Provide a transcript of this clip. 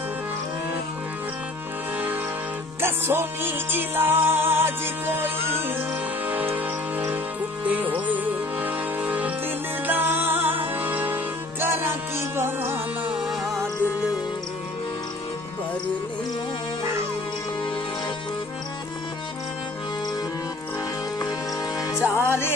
दसो नी इलाज कोई टुटे होए दिल दा, करां की बहाना दिलबर नहीं। चारे।